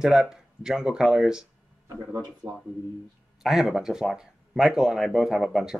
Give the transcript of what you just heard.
It up, jungle colors. I've got a bunch of flock we can use. I have a bunch of flock. Michael and I both have a bunch of